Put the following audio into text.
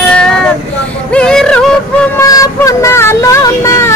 నీ రూపు మాపు నాలో.